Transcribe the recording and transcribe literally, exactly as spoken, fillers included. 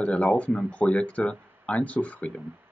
Der laufenden Projekte einzufrieren.